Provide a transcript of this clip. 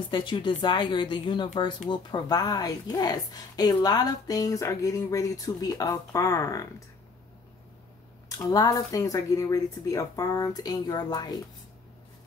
That you desire, the universe will provide. Yes, a lot of things are getting ready to be affirmed. A lot of things are getting ready to be affirmed in your life.